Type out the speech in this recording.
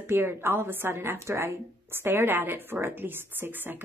Appeared all of a sudden after I stared at it for at least 6 seconds.